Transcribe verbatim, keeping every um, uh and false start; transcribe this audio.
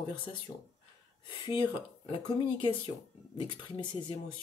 Conversation, fuir la communication, d'exprimer ses émotions.